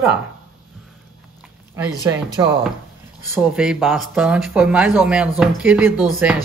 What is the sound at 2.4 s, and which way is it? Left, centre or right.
Speech, centre.